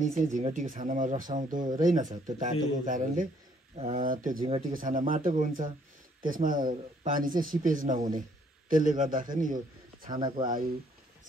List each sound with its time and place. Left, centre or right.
0.0 s speech: right
10.0 s speech: centre